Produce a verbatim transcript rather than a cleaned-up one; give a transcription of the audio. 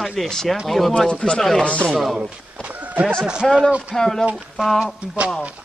Like this, yeah? But you're right to push like this. Yeah, so parallel, parallel, bar and bar.